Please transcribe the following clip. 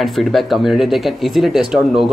And feedback community. They can easily test out no.